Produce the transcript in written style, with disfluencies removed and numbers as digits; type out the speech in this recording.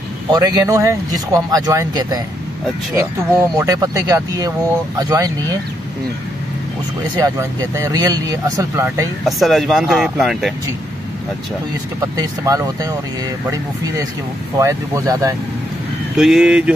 Oregano है जिसको हम अजवाइन कहते हैं। अच्छा। एक तो वो मोटे पत्ते की आती है, वो अजवाइन नहीं है, उसको ऐसे अजवाइन कहते हैं। रियल ये असल प्लांट है, असल अजवाइन का ये प्लांट है जी। अच्छा। तो इसके पत्ते इस्तेमाल होते हैं और ये बड़ी मुफीद है, इसके फ़वाइद भी बहुत ज़्यादा है। तो ये जो